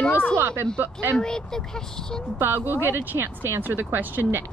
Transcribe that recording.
We'll swap and Can I read the question? Bug will get a chance to answer the question next.